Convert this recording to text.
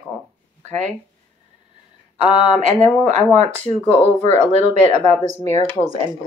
Okay. And then I want to go over a little bit about this miracles and